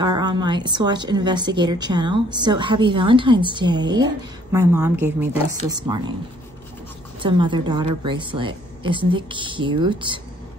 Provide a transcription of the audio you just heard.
Are on my Swatch Investigator channel. So happy Valentine's Day. My mom gave me this this morning. It's a mother-daughter bracelet. Isn't it cute?